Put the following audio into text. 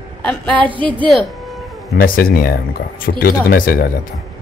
Message नहीं आया उनका, छुट्टी होती तो मैसेज आ जाता।